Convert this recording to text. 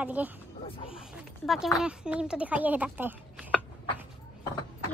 दिए। बाकी मैंने नीम तो दिखाई है दाते।